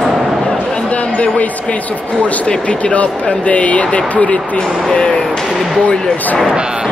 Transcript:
And then the waste grains, of course, they pick it up and they put it in the boilers.